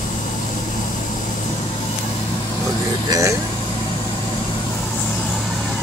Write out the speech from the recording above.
Look at that.